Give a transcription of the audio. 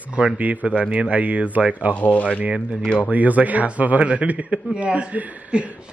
Corned beef with onion. I use like a whole onion and you only use like half of an onion. Yes.